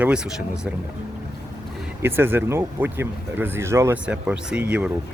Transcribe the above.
Висушене зерно. І це зерно потім роз'їжджалося по всій Європі.